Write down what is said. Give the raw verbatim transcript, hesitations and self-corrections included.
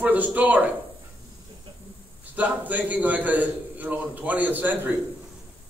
For the story. Stop thinking like a, you know, twentieth century.